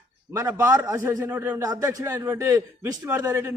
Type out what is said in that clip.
మన bar association అధ్యక్షుడైనటువంటి Vishnuvardhan Reddy.